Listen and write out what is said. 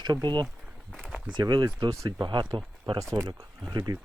Що було? З'явилось досить багато парасольок грибів.